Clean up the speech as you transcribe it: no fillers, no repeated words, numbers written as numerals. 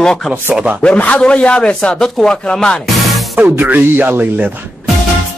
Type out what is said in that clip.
Loo kala socdaa. War maxaad ula yaabaysaa? Dadku waa kala maane. Ow duceeyiya allay leedahay.